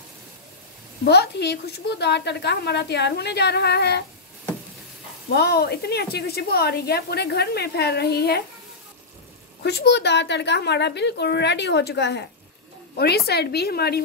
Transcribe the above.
बहुत ही खुशबूदार तड़का हमारा तैयार होने जा रहा है। वाह, इतनी अच्छी खुशबू आ रही है, पूरे घर में फैल रही है। खुशबूदार तड़का हमारा बिल्कुल रेडी हो चुका है। और इस साइड भी हमारी।